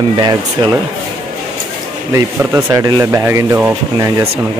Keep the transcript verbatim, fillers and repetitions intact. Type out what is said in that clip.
ബാഗ്സുകൾ. ഇപ്പുറത്തെ സൈഡിലെ ബാഗിന്റെ ഓഫർ ഞാൻ ജസ്റ്റ് ഒന്ന്.